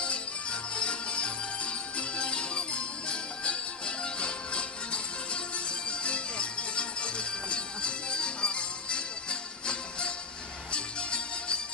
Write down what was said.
(no speech)